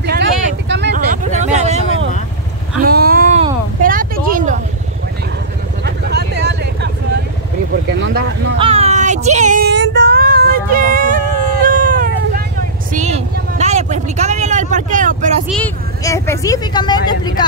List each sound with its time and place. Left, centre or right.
0.0 s vehicle: right
2.8 s a sound: right
5.9 s vehicle: right
7.7 s a sound: right
8.5 s child singing: centre
12.9 s vehicle: right
15.4 s vehicle: centre